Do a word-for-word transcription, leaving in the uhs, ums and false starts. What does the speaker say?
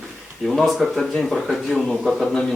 И у нас как-то день проходил, ну, как одна минута.